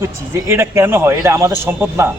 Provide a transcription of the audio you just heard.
করছি যে এটা কেন হয়, এটা আমাদের সম্পদ না।